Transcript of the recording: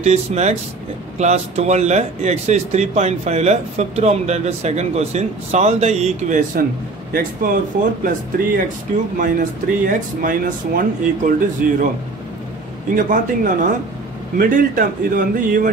This Maths class 12 exercise 3.5 fifth round second question. Solve the equation x power 4 plus 3x cube minus 3x minus 1 equal to 0. இங்கே பார்த்தீங்கன்னா middle term இது வந்து even.